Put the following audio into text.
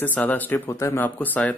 सादा स्टेप होता है। मैं आपको शायद।